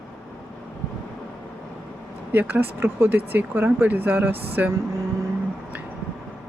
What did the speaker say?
Якраз проходить цей корабель зараз.